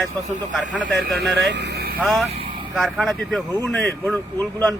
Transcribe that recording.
पासून तो कारखाना तयार करणार आहे. हा कारखाना तिथे होऊ नये म्हणून उलगुलान.